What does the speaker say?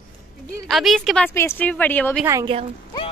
अभी इसके पास पेस्ट्री भी पड़ी है, वो भी खाएंगे हम।